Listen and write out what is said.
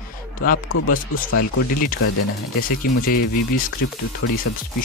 तो आपको बस उस फाइल को डिलीट कर देना है। जैसे कि मुझे ये VB script थोड़ी।